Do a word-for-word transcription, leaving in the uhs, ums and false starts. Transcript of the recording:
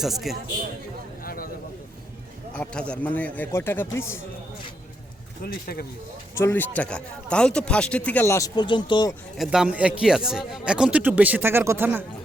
আজকে আট হাজার, মানে কয় টাকা পিস? চল্লিশ টাকা পিস। চল্লিশ টাকা। তাহলে তো ফার্স্টের থেকে লাস্ট পর্যন্ত দাম একই আছে। এখন তো একটু বেশি থাকার কথা না?